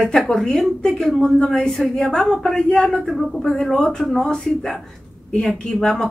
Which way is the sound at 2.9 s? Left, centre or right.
Centre.